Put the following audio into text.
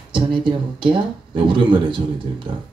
전해드려 볼게요. 네, 오랜만에 전해드립니다.